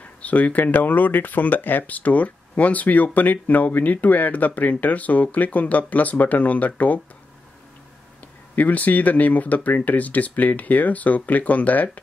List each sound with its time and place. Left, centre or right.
0.0 s speech: left
8.5 s speech: left